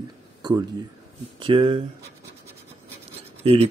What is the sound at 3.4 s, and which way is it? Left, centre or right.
Speech, right.